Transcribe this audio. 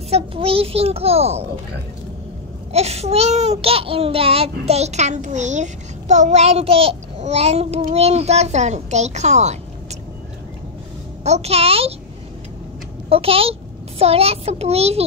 It's a breathing hole. Okay. If wind get in there, they can breathe. But when wind doesn't, they can't. Okay? Okay? So that's a breathing.